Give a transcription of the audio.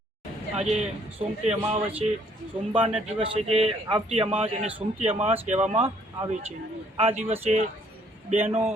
આજે સોમતી અમાવસ્યા, સોમવારના દિવસે જે આવતી અમાસ એને સોમતી અમાસ કહેવામાં આવે છે. આ દિવસે બહેનો.